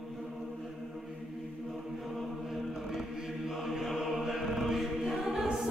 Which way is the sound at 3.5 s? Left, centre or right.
Centre.